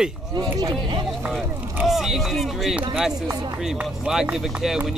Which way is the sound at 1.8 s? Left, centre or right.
Centre.